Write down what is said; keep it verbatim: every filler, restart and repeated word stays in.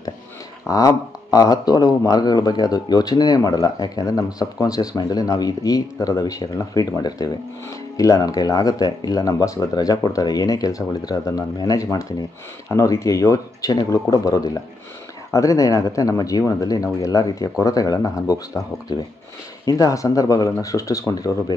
ಆ ಆ ಹತ್ತು ಹಲವು ಮಾರ್ಗಗಳ ಬಗ್ಗೆ ಅದು ಯೋಚನೆಯೇ ಮಾಡಲ್ಲ. ಯಾಕೆಂದರೆ ನಮ್ಮ ಸಬ್ಕಾನ್ಷಿಯಸ್ ಮೈಂಡಲ್ಲಿ ನಾವು ಇದು ಈ ಥರದ ವಿಷಯಗಳನ್ನ ಫೀಡ್ ಮಾಡಿರ್ತೀವಿ. ಇಲ್ಲ ನನ್ನ ಕೈಲಿ ಆಗುತ್ತೆ, ಇಲ್ಲ ನಮ್ಮ ಬಾಸ್ ಇವತ್ತು ರಜಾ ಕೊಡ್ತಾರೆ, ಏನೇ ಕೆಲಸಗಳಿದ್ರೆ ಅದನ್ನು ನಾನು ಮ್ಯಾನೇಜ್ ಮಾಡ್ತೀನಿ ಅನ್ನೋ ರೀತಿಯ ಯೋಚನೆಗಳು ಕೂಡ ಬರೋದಿಲ್ಲ. ಅದರಿಂದ ಏನಾಗುತ್ತೆ, ನಮ್ಮ ಜೀವನದಲ್ಲಿ ನಾವು ಎಲ್ಲ ರೀತಿಯ ಕೊರತೆಗಳನ್ನು ಅನುಭವಿಸ್ತಾ ಹೋಗ್ತೀವಿ. ಇಂತಹ ಸಂದರ್ಭಗಳನ್ನು ಸೃಷ್ಟಿಸ್ಕೊಂಡಿರೋರು ಬೇರೆ.